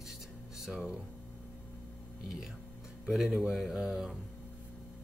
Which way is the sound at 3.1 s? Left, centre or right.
Centre.